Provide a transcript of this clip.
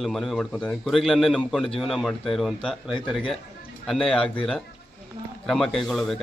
ಮನವಿ ಮಾಡ್ಕೊತಾ ಇದ್ದೀನಿ. ಕುರಿಗಳನ್ನೇ ನಂಬಿಕೊಂಡು ಜೀವನ ಮಾಡ್ತಾ ಇರುವಂಥ ರೈತರಿಗೆ ಅನ್ಯಾಯ ಆಗದಿರ ಕ್ರಮ ಕೈಗೊಳ್ಳಬೇಕು.